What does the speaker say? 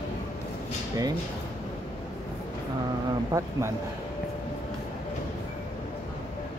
Okay. Batman.